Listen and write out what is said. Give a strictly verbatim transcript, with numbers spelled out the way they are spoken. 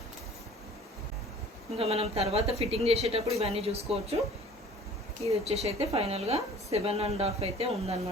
ఇంకా మనం తర్వాత ఫిట్టింగ్ చేసేటప్పుడు ఇవన్నీ చూసుకోవచ్చు. ఇది వచ్చేసి అయితే ఫైనల్గా seven and half అయితే ఉందన్నమాట.